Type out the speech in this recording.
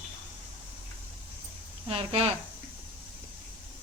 நல்லா இருக்கா?